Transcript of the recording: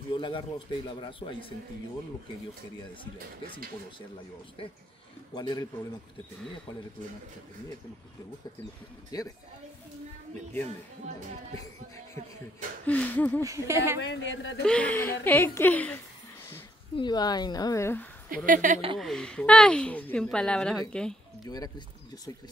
Yo la agarro a usted y la abrazo, ahí sentí yo lo que Dios quería decirle a usted sin conocerla yo a usted. ¿Cuál era el problema que usted tenía? ¿Cuál era el problema que usted tenía? ¿Qué es lo que usted busca? ¿Qué es lo que usted quiere? ¿Me entiende? Es que... Yo, ay, no, pero... Por eso digo yo, y todo eso Ay, sin palabras, ok. Yo soy cristiano.